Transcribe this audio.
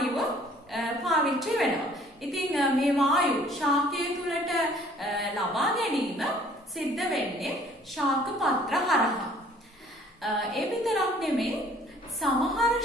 පාවිච්චි වෙනවා. ඉතින් මේ වායු ශාකය තුළට ලබා ගැනීම සිද්ධ වෙන්නේ ශාක පත්‍ර හරහා. ඒ විතරක් නෙමෙයි, සමහර